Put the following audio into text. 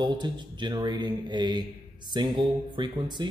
Voltage generating a single frequency.